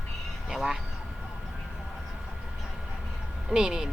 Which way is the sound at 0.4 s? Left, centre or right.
Centre.